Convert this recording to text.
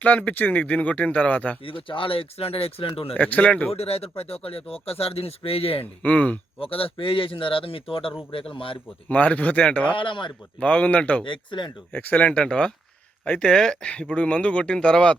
ఎట్లా అనిపించింది నీకు దీన్ని కొట్టిన తర్వాత? ఇది చాలా ఎక్సలెంట్ ఎక్సలెంట్ ఉన్నది. Excellent. తోటి రైతులు ప్రతి ఒక్కరు చెప్తారు, ఒక్కసారి దీన్ని స్ప్రే చేయండి. ఒక్కసారి స్ప్రే చేసిన తర్వాత మీ తోట రూపురేఖలు మారిపోతాయి. మారిపోతాయి అంటావా? చాలా మారిపోతాయి. బాగుందంటావు. ఎక్సలెంట్. ఎక్సలెంట్ అంటావా? అయితే ఇప్పుడు ఈ మందు కొట్టిన తర్వాత.